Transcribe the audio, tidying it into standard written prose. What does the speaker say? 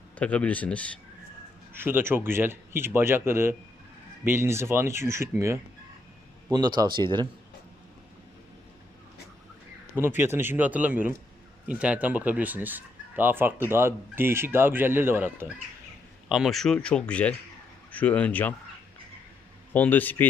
Takabilirsiniz. Şu da çok güzel. Hiç bacakları, belinizi falan hiç üşütmüyor. Bunu da tavsiye ederim. Bunun fiyatını şimdi hatırlamıyorum. İnternetten bakabilirsiniz. Daha farklı, daha değişik, daha güzelleri de var hatta. Ama şu çok güzel. Şu ön cam. Honda Space.